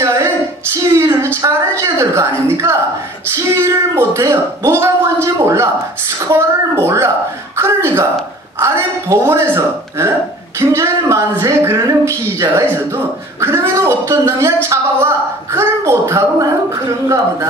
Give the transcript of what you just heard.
지휘를 잘해줘야 될 거 아닙니까? 지휘를 못해요. 뭐가 뭔지 몰라. 스코어를 몰라. 그러니까 아니 법원에서 김정일 만세 그러는 피의자가 있어도 그러면 어떤 놈이야 잡아와. 그걸 못하고 그냥 그런가 보다.